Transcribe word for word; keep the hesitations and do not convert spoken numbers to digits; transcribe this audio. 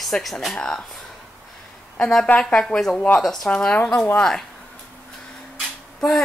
Six and a half. And that backpack weighs a lot this time, and I don't know why. But